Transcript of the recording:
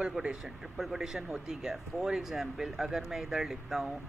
Quotation. Triple quotation होती क्या है? फॉर एग्जांपल अगर मैं इधर लिखता हूँ।